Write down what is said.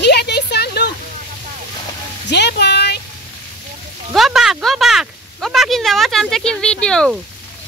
Here, Jason, look. J-boy. Go back, go back. Go back in the water. I'm taking video.